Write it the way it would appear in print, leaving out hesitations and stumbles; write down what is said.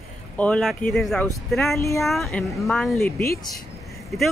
Hola, aquí desde Australia, en Manly Beach. Y tengo